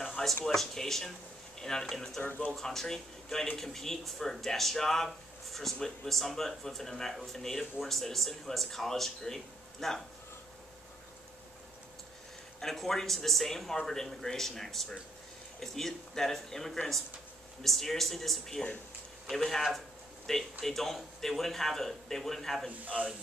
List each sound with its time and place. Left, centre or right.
0.0 s a sound: centre
0.5 s speech: centre
2.2 s speech: left
2.5 s speech: centre
12.5 s speech: centre